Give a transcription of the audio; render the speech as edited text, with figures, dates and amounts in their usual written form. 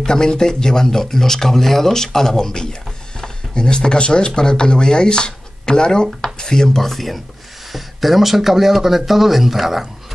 Directamente llevando los cableados a la bombilla. En este caso es para que lo veáis claro 100%. Tenemos el cableado conectado de entrada.